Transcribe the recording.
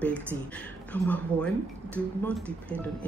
Birthday. Number one, do not depend on